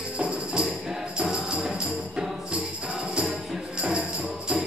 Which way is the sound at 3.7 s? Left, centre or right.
Centre.